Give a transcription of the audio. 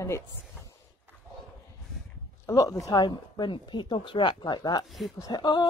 And it's a lot of the time when dogs react like that, people say, oh,